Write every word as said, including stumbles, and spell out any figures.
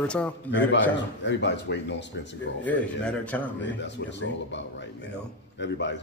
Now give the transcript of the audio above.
Of time. Everybody's, everybody's waiting on Spence and Crawford. Yeah, it's a matter of time, man. You know Yeah, that's what it's what I mean? all about right now. You know? Everybody's.